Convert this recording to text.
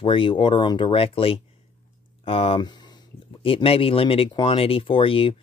Where you order them directly. It may be limited quantity for you.